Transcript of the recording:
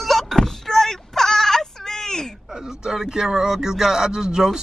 Look straight past me. I just turned the camera on because, guys, I just drove.